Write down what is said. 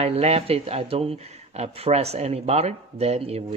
I left it, I don't press any button, then it will.